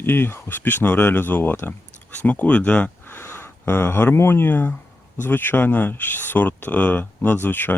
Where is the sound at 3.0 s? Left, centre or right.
Left.